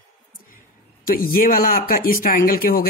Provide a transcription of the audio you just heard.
तो ये वाला आपका इस ट्रायंगल के हो गए।